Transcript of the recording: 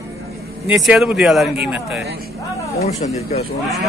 Neçədir bu düyələrin qiymətləri? 13 dənə deyir, qardaş, 13.